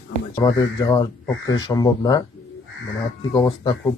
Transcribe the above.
আমাদের যাওয়ার পক্ষে সম্ভব না, মানে আর্থিক অবস্থা খুব।